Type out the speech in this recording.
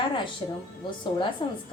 आश्रम व 16 संस्कार.